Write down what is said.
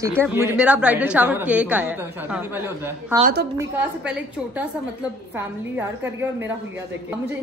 ठीक है, मुझे मेरा bridal shower cake आया है। शादी से पहले होता है। हाँ, तो निकाह से पहले एक छोटा सा मतलब फैमिली यार करिए और मेरा हुलिया देखे मुझे।